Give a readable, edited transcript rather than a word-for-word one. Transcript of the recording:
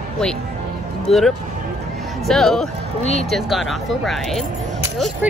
Wait. So we just got off a ride. It was pretty.